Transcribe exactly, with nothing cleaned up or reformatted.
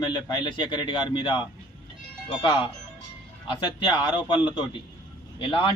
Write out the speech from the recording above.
MLA Pailla Shekhar Reddy గారి మీద ఒక అసత్య ఆరోపణలతోటి ఎలాంటి.